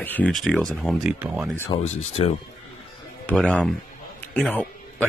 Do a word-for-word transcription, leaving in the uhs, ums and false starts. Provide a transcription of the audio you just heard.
Huge deals in Home Depot on these hoses too. But, um, you know, like